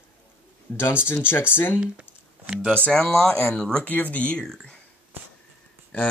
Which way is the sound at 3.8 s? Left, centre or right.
Left.